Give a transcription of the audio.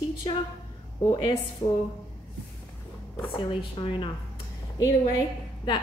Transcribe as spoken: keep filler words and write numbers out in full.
Teacher or S for Silly Shona. Either way, that